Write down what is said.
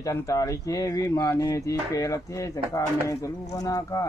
Cantalikkhe vimāne, dīpe raṭṭhe ca gāme taruvanagahane